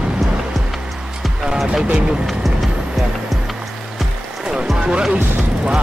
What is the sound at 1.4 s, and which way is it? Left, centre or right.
Speech, centre.